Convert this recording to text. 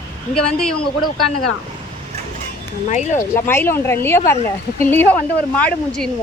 இங்கே வந்து இவங்க கூட உட்காந்துக்கிறான். மைலோ இல்லை, மைலோன்ற லியோ பாருங்க. லியோ வந்து ஒரு மாடு மூஞ்சின்னுவோம்.